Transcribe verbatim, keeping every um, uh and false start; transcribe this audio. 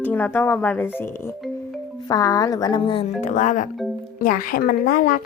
จริงเราต้องระบายเป็นสี ฟ้าหรือว่าน้ำเงิน แต่ว่าแบบอยากให้มันน่ารัก